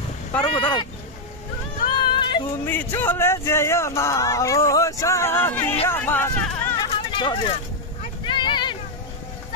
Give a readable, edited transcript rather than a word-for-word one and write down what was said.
পারবো, দাঁড়াও। তুমি চলে যেও না ও সাথী আমার।